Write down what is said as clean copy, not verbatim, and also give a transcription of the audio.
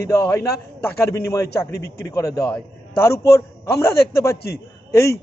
দেওয়া হয় না, টাকার বিনিময়ে চাকরি বিক্রি করে দেওয়া হয়। তার উপর আমরা দেখতে পাচ্ছি এই।